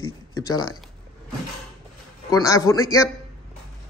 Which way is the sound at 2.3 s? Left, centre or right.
Centre.